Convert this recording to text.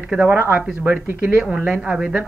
के द्वारा आप इस भर्ती के लिए ऑनलाइन आवेदन।